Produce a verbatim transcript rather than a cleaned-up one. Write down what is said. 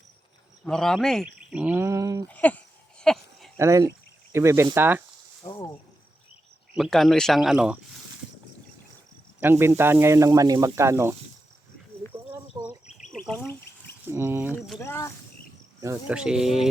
Marami. Mm. Ano yun? Ibebenta? Oo. Magkano isang ano? Ang bentahan ngayon ng mani, magkano? Hindi ko alam kung magkano. Mm. Libo na. Ito si.